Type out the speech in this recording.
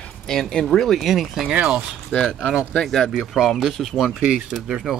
And really anything else that I don't think that'd be a problem. This is one piece. There's no